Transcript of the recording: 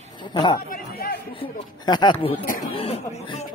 Buto.